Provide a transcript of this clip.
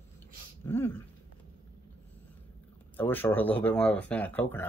I wish I were a little bit more of a fan of coconut.